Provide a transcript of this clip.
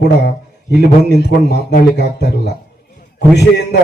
ಕೂಡ ಇಲ್ಲಿ ಬಂದು ನಿಂತ್ಕೊಂಡು ಮಾತನಾಡ್ಲಿಕ್ಕೆ ಆಗ್ತಾ ಇರಲಿಲ್ಲ. ಕೃಷಿಯಿಂದ.